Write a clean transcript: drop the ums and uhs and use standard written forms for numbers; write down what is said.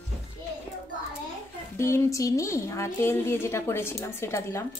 ডিম, চিনি আর তেল দিয়ে যেটা করেছিলাম সেটা দিলাম।